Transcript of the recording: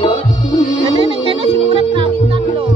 Jadi ning kene sing urip krawitan lho.